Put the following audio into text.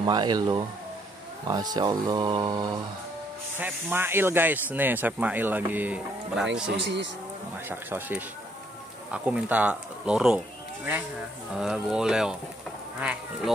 Mail loh. Masya Allah. Chef Mail guys, nih Chef Mail lagi beraksi sosis. Masak sosis. Aku minta loro. Boleh. Oh.